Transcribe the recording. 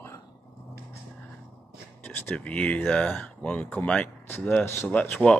Just a view there when we come out to there. So let's walk